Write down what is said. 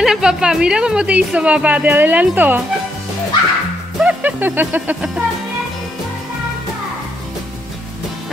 Papá, mira cómo te hizo papá, te adelantó.